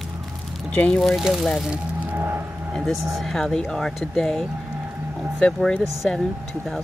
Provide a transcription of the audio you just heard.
January the 11th, and this is how they are today on February the 7th,